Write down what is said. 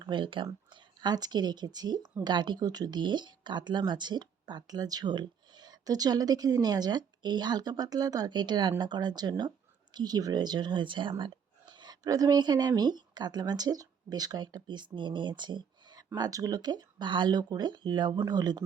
Welcome. আজকে রেখেছি গাটি কচু দিয়ে কাতলা মাছের পাতলা ঝোল। তো চলো দেখে নেওয়া যাক এই হালকা পাতলা তরকারিটা রান্না করার জন্য কী কী প্রয়োজন হয়েছে আমার। প্রথমে এখানে আমি কাতলা মাছের বেশ কয়েকটা পিস নিয়ে নিয়েছি। মাছগুলোকে ভালো করে লবণ হলুদ।